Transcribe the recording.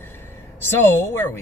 So, where are we?